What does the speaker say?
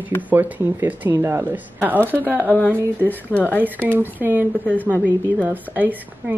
You $14, $15. I also got Alani this little ice cream stand because my baby loves ice cream.